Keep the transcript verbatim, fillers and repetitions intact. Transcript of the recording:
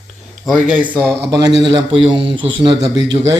Okay guys, so abangan nyo na lang po yung susunod na video guys.